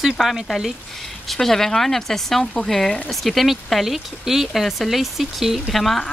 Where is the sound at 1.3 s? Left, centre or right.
Centre.